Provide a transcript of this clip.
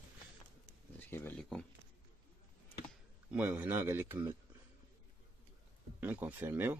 كيبان لكم. المهم هنا قال لي كمل، نكونفيرميو.